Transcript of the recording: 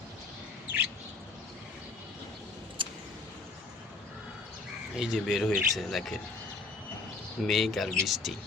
এই যে বের হয়েছে দেখেন, মেঘ আর বৃষ্টি।